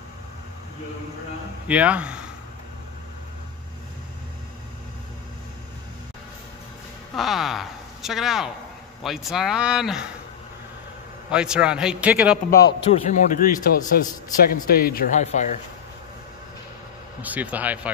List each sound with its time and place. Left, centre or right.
1.7 s speech: centre
7.2 s a man's voice: centre
11.2 s a man's voice: centre
12.4 s a man's voice: left
17.2 s a man's voice: centre